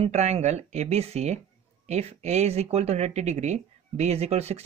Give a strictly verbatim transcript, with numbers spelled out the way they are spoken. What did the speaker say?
In triangle A B C, if A is equal to thirty degree, B is equal to sixty.